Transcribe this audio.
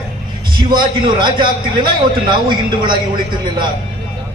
ಶಿವಾಜಿನೂ ರಾಜ ಆಗ್ತಿರ್ಲಿಲ್ಲ, ಇವತ್ತು ನಾವು ಹಿಂದೂಗಳಾಗಿ ಉಳಿತಿರ್ಲಿಲ್ಲ.